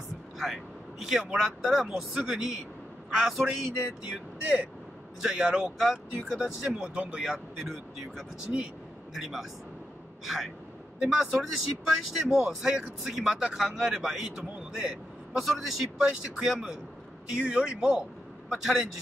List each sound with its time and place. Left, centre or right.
0.4 s a sound: centre
1.3 s speech: centre
7.2 s speech: centre